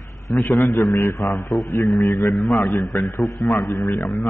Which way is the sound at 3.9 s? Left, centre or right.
Left.